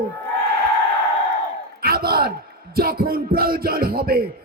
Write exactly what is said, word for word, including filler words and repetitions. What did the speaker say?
আবার যখন প্রয়োজন হবে।